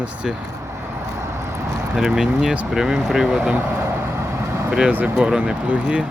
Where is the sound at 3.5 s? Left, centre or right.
Right.